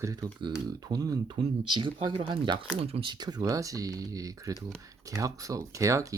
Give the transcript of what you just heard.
그래도 그 돈은 돈 지급하기로 한 약속은 좀 지켜줘야지. 그래도 계약이.